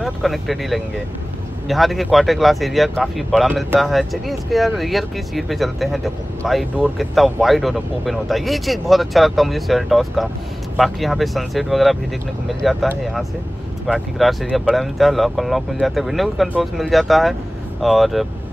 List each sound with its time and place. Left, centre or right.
0.0 s speech: centre